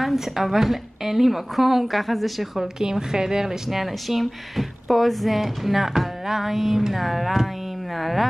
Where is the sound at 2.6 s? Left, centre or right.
Right; by 5.7 s centre.